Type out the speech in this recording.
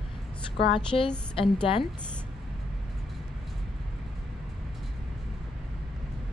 Scratches and dents.